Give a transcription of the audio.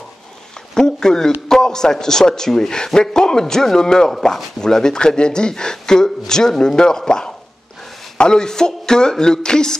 Pour que le corps soit tué. Mais comme Dieu ne meurt pas, vous l'avez très bien dit, que Dieu ne meurt pas. Alors il faut que le Christ